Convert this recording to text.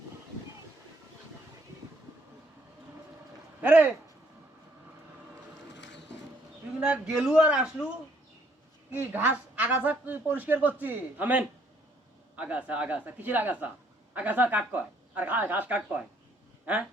আরে তুই না গেলু আর আসলু, কি ঘাস আগাছা তুই পরিষ্কার করছিস? থামেন। আগাছা আগাছা কিসের আগাছা? আগাছা কাক কয় আর ঘাস কাক কয়? হ্যাঁ।